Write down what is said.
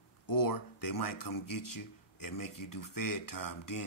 Or they might come get you and make you do Fed time. Then